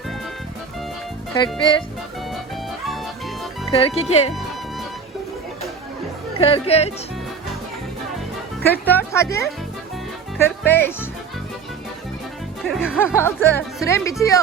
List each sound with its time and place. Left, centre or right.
1.5 s speech: centre
3.7 s speech: centre
6.4 s speech: centre
8.6 s speech: centre
12.6 s speech: centre